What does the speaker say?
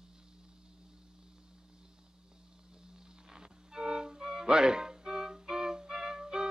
Vai.